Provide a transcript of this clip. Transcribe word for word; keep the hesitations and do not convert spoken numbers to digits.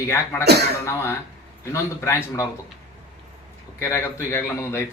ಈಗ ಯಾಕೆ ಮಾಡಕತ್ತಂದ್ರೆ ನಾವು ಇನ್ನೊಂದು ಬ್ರಾಂಚ್ ಮಾಡೋದು ಹುಕ್ಕೇರಿಯಾಗಂತೂ ಈಗಾಗಲೇ ನಮ್ಮದೊಂದು ಐತಿ.